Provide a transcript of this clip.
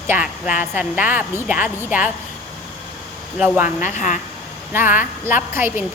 จากลาซันด้าบีดาบีดา ระวังนะคะ รับใครเป็น